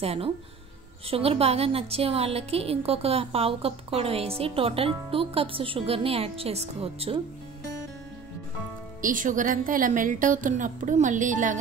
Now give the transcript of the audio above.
Sugar బాగా నచ్చే వాళ్ళకి ఇంకొక పావు కప్పు కూడా వేసి టోటల్ 2 కప్స్ షుగర్ని యాడ్ చేసుకోవచ్చు. ఈ షుగర్ అంతా ఇలా మెల్ట్ అవుతున్నప్పుడు మళ్ళీ ఇలాగా.